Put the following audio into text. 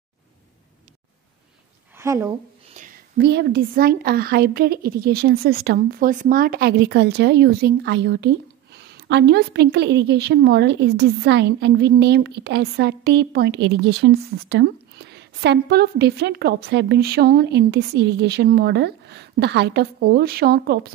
Hello, we have designed a hybrid irrigation system for smart agriculture using IoT. A new sprinkle irrigation model is designed and we named it as a T-point irrigation system. Sample of different crops have been shown in this irrigation model. The height of all shown crops